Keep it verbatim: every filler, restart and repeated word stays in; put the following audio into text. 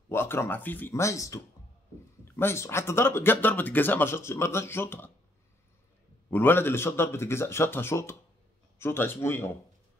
وأكرم عفيفي مايسترو مايسترو، حتى ضرب جاب ضربه الجزاء ما شاطش، ما رضاش يشوطها. والولد اللي شاط ضربه الجزاء شاطها شوطه شوطه اسمه إيه اهو.